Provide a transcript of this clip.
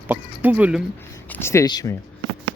Bak bu bölüm hiç değişmiyor.